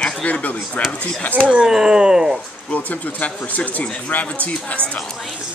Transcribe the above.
Activate ability, Gravity Pestle. We'll attempt to attack for 16. Gravity Pestle.